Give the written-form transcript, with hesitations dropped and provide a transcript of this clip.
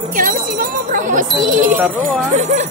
Kenapa sih Bang mau promosi? Bentar doang.